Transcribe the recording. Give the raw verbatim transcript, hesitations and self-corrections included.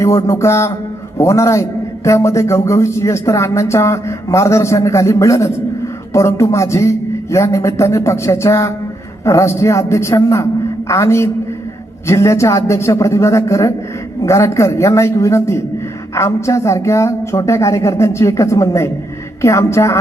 निवडणुका होणार आहेत, त्यामध्ये घवघवीत यश तर अण्णांच्या मार्गदर्शनाखाली मिळेलच, परंतु माझी या निमित्ताने पक्षाच्या राष्ट्रीय अध्यक्षांना आणि जिल्ह्याच्या अध्यक्ष प्रतिभादा कर गारटकर यांना एक विनंती आहे. आमच्यासारख्या छोट्या कार्यकर्त्यांची एकच म्हणणं आहे की आमच्या.